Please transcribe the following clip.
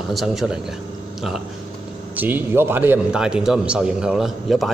產生出嚟嘅啊。只如果擺啲嘢唔帶電咗，唔受影響啦。如果擺